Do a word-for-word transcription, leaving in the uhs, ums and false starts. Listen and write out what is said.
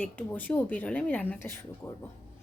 একটু বসে ও বেরোলে আমি রান্নাটা শুরু করব।